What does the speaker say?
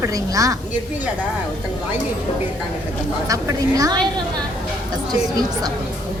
சாப்பிட்றீங்களா? இங்கே இருப்பீங்களாடா? ஒருத்தவங்க வாங்கி வச்சுட்டு போயிருக்காங்க. சாப்பிட்றீங்களா? ஃபஸ்ட்டு ஸ்வீட் சாப்பிடுவோம்.